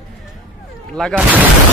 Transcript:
लगा।